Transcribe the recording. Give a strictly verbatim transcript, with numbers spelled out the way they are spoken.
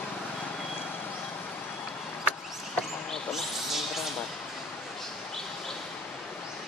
មកប៉ុណ្ណេះមិនត្រាបាត់។